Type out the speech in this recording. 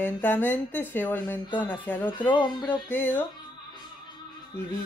Lentamente llevo el mentón hacia el otro hombro, quedo y